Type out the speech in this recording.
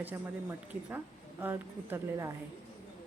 त्याच्यामध्ये मटकीचा अर्क उतरलेला आहे.